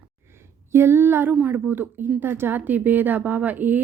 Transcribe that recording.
ಎಲ್ಲರೂ ಮಾಡ್ಬೋದು. ಇಂಥ ಜಾತಿ ಭೇದ ಭಾವ.